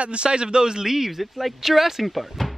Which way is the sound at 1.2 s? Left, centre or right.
Centre.